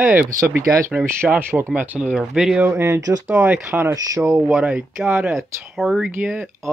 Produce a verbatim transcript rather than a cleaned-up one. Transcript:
Hey, what's up you guys? My name is Josh. Welcome back to another video, and just thought I kind of show what I got at Target.